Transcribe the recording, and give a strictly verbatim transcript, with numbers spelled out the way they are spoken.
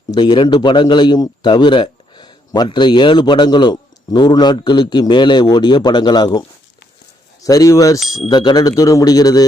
இந்த இரண்டு படங்களையும் தவிர மற்ற ஏழு படங்களும் நூறு நாட்களுக்கு மேலே ஓடிய படங்களாகும். சரி வியூவர்ஸ், இந்த கண்டனத்துடன் முடிகிறது.